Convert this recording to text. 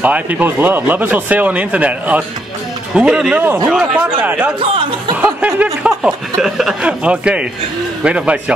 Buy people's love. Love is for sale on the internet. Who would have known? Who would have thought that? There you go. Okay. Great advice, y'all.